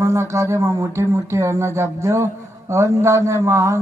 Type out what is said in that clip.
કાર્યમાં મોટી મોટી અનાજ આપજો. અન્નદાન એ મહાન.